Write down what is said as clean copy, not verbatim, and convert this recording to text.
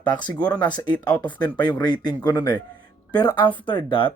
Siguro nasa 8 out of 10 pa yung rating ko nun eh. Pero after that,